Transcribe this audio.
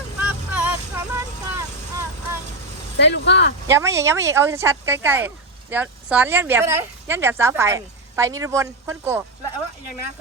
ใส่ลูกค้า อย่ามาอีกอย่ามาอีกเอาชัดๆใกล้ๆ เดี๋ยวสอนเลียนแบบเลียนแบบสาวฝ่ายฝ่ายนิรบนคนโก แล้วว่าอย่างนะ